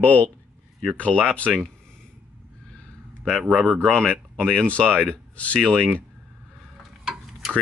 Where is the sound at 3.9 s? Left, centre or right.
Left.